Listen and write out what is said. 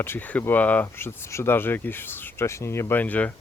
Raczej chyba przy sprzedaży jakiejś wcześniej nie będzie.